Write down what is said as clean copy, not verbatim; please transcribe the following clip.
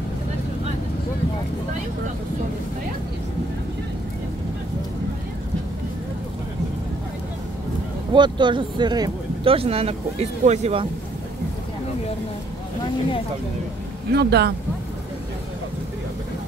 Вот тоже сыры. Тоже, наверное, из Козьего. Наверное. Но они мягкие. Ну да.